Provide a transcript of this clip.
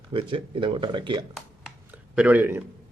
വെച്ച് ഇതങ്ങോട്ട് അടയ്ക്കുക. പരിപാടി കഴിഞ്ഞു.